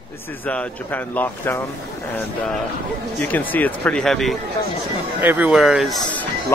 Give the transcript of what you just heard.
This is Japan lockdown, and you can see it's pretty heavy. Everywhere is